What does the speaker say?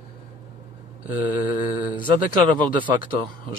Zadeklarował de facto,